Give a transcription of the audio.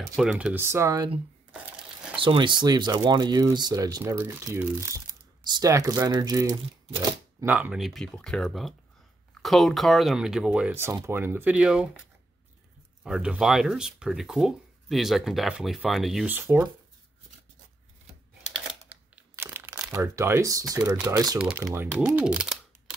Put them to the side. So many sleeves I want to use that I just never get to use. Stack of energy that not many people care about. Code card that I'm going to give away at some point in the video. Our dividers, pretty cool. These I can definitely find a use for. Our dice, let's see what our dice are looking like. Ooh.